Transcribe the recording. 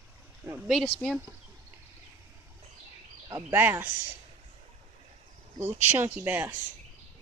A beta spin. A bass. Little chunky bass.